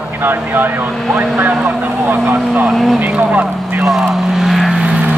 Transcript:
Naisia voittaja nuorten luokassa Niko Mattila.